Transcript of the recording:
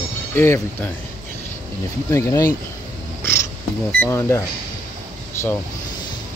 Everything. And if you think it ain't, you're gonna find out. So.